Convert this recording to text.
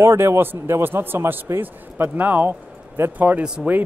There was not so much space, but now that part is way